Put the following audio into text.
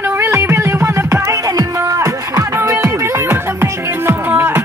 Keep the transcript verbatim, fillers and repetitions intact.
Don't really, really wanna fight anymore. I don't really, really wanna fake it no more.